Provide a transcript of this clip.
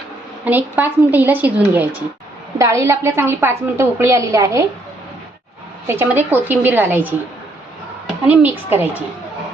आणि एक 5 मिनटं हिला शिजवून घ्यायची. डाळीला आपल्या चांगली 5 मिनटं उकळी आलेली आहे. त्याच्यामध्ये कोथिंबीर घालायची आणि मिक्स करायची.